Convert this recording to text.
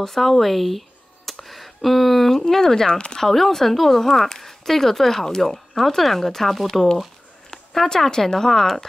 稍微，应该怎么讲？好用程度的话，这个最好用，然后这两个差不多。那价钱的话，